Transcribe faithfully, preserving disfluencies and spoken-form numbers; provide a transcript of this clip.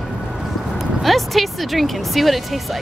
Let's taste the drink and see what it tastes like.